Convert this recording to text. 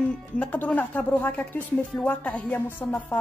نقدروا نعتبروها cactus، mais في الواقع هي مصنفه.